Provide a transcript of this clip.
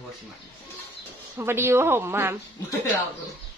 ບໍ່ໄດ້ຢູ່ຮົ່ມມາ.